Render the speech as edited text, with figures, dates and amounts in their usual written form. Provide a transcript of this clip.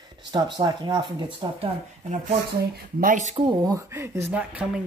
To stop slacking off and get stuff done. And unfortunately, my school is not coming.